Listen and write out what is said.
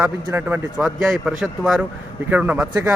స్థాపించినటువంటి స్వాధ్యాయ పరిషత్తు వారు, ఇక్కడ ఉన్న మత్స్యకార.